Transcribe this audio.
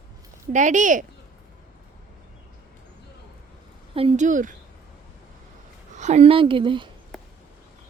Daddy, ಅಂಜೂರ್ ಹಣ್ಣಾಗಿದೆ.